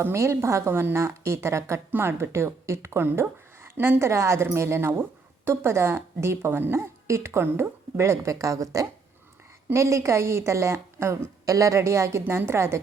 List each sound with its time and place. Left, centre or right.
0.0 s a woman's voice: right